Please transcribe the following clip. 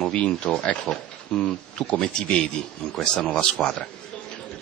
Vinto, ecco, tu come ti vedi in questa nuova squadra?